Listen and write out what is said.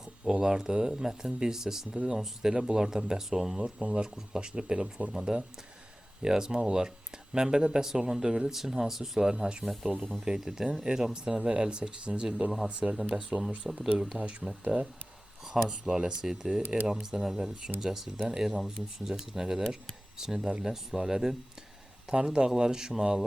Olardı. Mətnin bir hissəsində də onsuz da elə bunlardan bəhs olunur. Bunlar qruplaşdırıb belə bu formada yazmaq olar. Mənbədə bəhs olunan dövrdə Çin hansı sülalənin hakimiyyətdə olduğunu qeyd edin. Eramızdan əvvəl 58-ci ildə olan hadisələrdən bəhs olunursa, bu dövrdə hakimiyyətdə Xan sülaləsi idi. Eramızdan əvvəl 3-cü əsrdən eramızın 3-cü əsrinə qədər Çini idarə edən sülalədir. Tanrı dağların şimalı.